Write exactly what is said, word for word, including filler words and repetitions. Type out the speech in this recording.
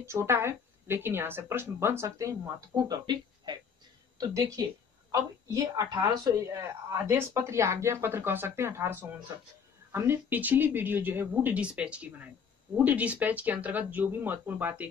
छोटा है लेकिन यहाँ से प्रश्न बन सकते हैं, महत्वपूर्ण टॉपिक है। तो देखिए अब ये अठारह सौ आदेश पत्र या आज्ञा पत्र कह सकते हैं अठारह सौ उनसठ। हमने पिछली वीडियो जो है वुड डिस्पैच की बनाई। वुड डिस्पैच के अंतर्गत जो भी महत्वपूर्ण बातें।